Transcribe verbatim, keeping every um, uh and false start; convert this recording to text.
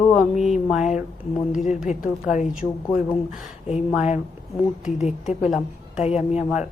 আমি এই মায়ের মন্দিরের ভেতরকার এই যজ্ঞ এবং এই মায়ের মূর্তি দেখতে পেলাম, তাই আমি আমার।